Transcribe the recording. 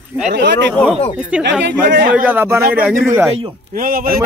Roroko. We still have Moi ka tapana ngide angirita.